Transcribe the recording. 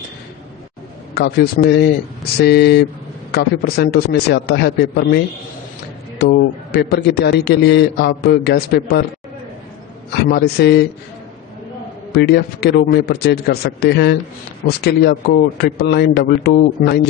काफ़ी उसमें से काफ़ी परसेंट उसमें से आता है पेपर में। तो पेपर की तैयारी के लिए आप गैस पेपर हमारे से PDF के रूप में परचेज कर सकते हैं। उसके लिए आपको 99922 9।